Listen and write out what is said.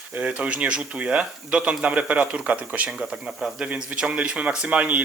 To już nie rzutuje. Dotąd nam reparaturka tylko sięga tak naprawdę, więc wyciągnęliśmy maksymalnie.